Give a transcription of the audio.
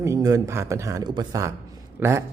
มีเงินผ่านปัญหาและอุปสรรค และ